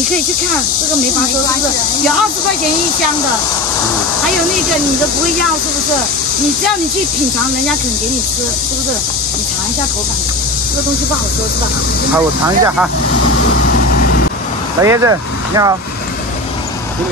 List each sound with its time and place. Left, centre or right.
12.4 s speech: centre
13.3 s vehicle: left
13.7 s vehicle: left
14.8 s speech: centre